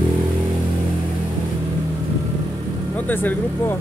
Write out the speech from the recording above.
Nótese el grupo.